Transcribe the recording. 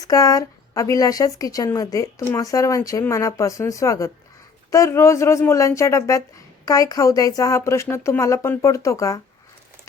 नमस्कार, अभिलाषाच किचनमध्ये तुम्हा सर्वांचे मनापासून स्वागत. तर रोज रोज मुलांच्या डब्यात काय खाऊ द्यायचा हा प्रश्न तुम्हाला पण पडतो का?